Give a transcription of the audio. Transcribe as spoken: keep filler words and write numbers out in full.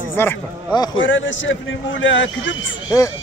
مرحبا أخويا. أنا شافني مولاها كذبت. إيه.